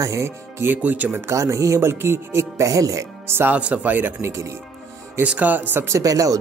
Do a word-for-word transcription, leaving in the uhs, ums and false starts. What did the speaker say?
है कि ये कोई चमत्कार नहीं है, बल्कि एक पहल है साफ सफाई रखने के लिए। इसका सबसे पहला।